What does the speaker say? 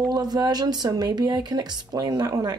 Version, so maybe I can explain that one.